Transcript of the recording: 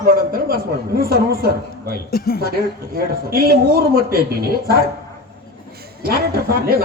ಮಾಡಂತೇಳಿ pass ಮಾಡ್ಬಿಡು. ಹ್ಞೂ sir, ಹ್ಞೂ sir. ಬಾಯ್. Sir, ಹೇಳಿ ಹೇಳಿ ಸರ್. ಇಲ್ಲಿ ಮೂರು ಮೊಟ್ಟೆ ಇದ್ದೀನಿ. ಸರ್, ಯಾರು ಸರ್?